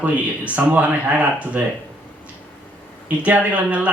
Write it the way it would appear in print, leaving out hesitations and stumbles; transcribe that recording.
ಸಂವಹನ ಹೇಗಾಗ್ತದೆ ಇತ್ಯಾದಿಗಳನ್ನೆಲ್ಲ.